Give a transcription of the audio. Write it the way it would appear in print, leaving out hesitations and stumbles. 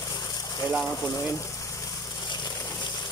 Kailangan punuin.